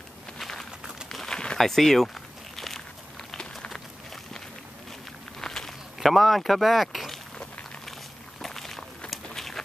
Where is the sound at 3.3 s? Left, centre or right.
Centre.